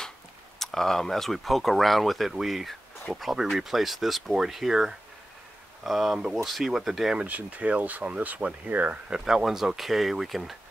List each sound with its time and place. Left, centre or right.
0.6 s speech: centre
7.2 s speech: right
9.1 s speech: centre